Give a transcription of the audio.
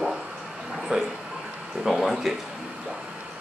Boy, they don't like it.